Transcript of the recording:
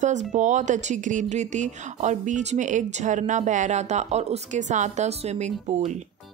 बस बहुत अच्छी ग्रीनरी थी और बीच में एक झरना बह रहा था और उसके साथ था स्विमिंग पूल।